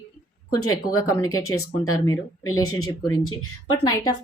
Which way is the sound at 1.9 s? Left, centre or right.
Centre.